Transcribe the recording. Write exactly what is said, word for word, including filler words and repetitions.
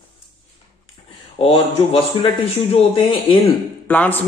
और जो vascular tissue जो होते हैं इन प्लांट्स।